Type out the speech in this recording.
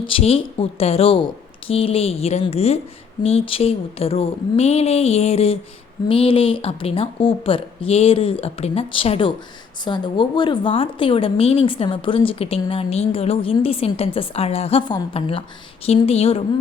நீச்சே உத்தரோ, கீழே இறங்கு. நீச்சே உத்தரோ, மேலே ஏறு. மேலே அப்படின்னா ஊப்பர், ஏறு அப்படின்னா சடோ. ஸோ அந்த ஒவ்வொரு வார்த்தையோட மீனிங்ஸ் நம்ம புரிஞ்சுக்கிட்டிங்கன்னா நீங்களும் ஹிந்தி சென்டென்சஸ் அழகாக ஃபார்ம் பண்ணலாம். ஹிந்தியும் ரொம்ப.